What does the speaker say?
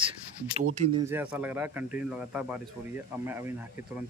2-3 दिन से ऐसा लग रहा है कंटिन्यू लगातार बारिश हो रही है। अब मैं अभी नहा के तुरंत।